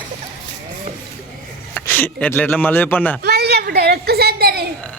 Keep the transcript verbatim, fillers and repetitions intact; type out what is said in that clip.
ఎట్లా ఎట్లా మళ్ళీ చెప్పన్నా. మళ్ళీ చెప్పుతారు ఒక్కసారి.